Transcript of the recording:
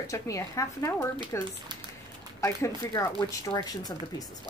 It took me a half an hour because I couldn't figure out which directions of the pieces went.